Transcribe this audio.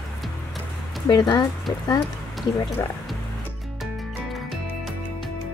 Verdad, verdad y verdad.